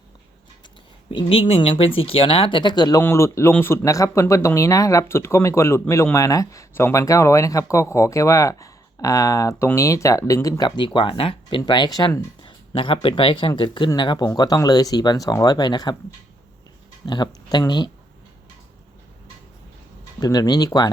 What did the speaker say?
อีกนิดหนึ่งยังเป็นสีเขียวนะ แต่ถ้าเกิดลงหลุดลงสุดนะครับ เพื่อนๆตรงนี้นะ รับสุดก็ไม่ควรหลุดไม่ลงมานะ 2,900 นะครับ ก็ขอแค่ว่าตรงนี้จะดึงขึ้นกลับดีกว่านะ เป็น price action นะครับ เป็น price action เกิดขึ้นนะครับ ผมก็ต้องเลย 4,200 ไปนะครับ นะครับแท่งนี้ เป็นแบบนี้ดีกว่า